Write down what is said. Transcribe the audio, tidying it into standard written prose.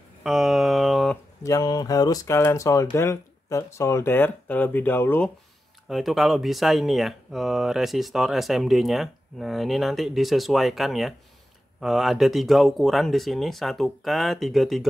Yang harus kalian solder terlebih dahulu itu kalau bisa ini ya, resistor SMD-nya. Nah, ini nanti disesuaikan ya. Ada tiga ukuran di sini, 1K, 330